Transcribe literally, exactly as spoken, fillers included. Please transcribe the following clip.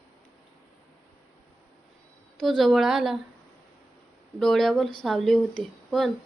तो जवळ आला. डोळ्यांवर सावली होती, पण.